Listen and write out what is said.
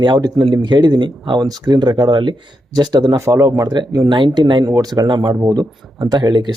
ಯಾವ ರೀತಿಯಲ್ಲಿ ನಿಮ್ಗೆ ಹೇಳಿದ್ದೀನಿ ಆ ಒಂದು ಸ್ಕ್ರೀನ್ ರೆಕಾರ್ಡರಲ್ಲಿ, ಜಸ್ಟ್ ಅದನ್ನು ಫಾಲೋ ಅಪ್ ಮಾಡಿದ್ರೆ ನೀವು 99 ವೋಟ್ಸ್ಗಳನ್ನ ಮಾಡ್ಬೋದು ಅಂತ ಹೇಳಲಿಕ್ಕೆ.